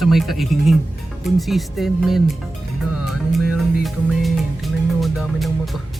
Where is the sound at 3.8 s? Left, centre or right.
Centre.